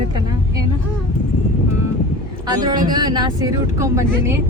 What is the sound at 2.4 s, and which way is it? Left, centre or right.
Speech, centre.